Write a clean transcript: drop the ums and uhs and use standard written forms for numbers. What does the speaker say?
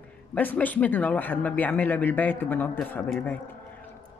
بس مش مثل الواحد ما بيعملها بالبيت وبنظفها بالبيت.